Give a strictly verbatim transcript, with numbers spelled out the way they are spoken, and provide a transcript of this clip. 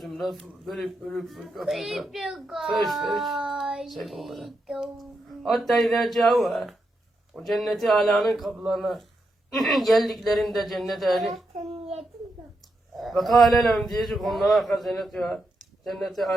Zümre, bölük bölük, fırka fırka, feş feş sevk olacak. Hatta izâ câuhâ, o cenneti alanın kapılarına geldiklerinde cennet ehli ve kâle lehum, diyecek onlara hazenetühâ, cenneti.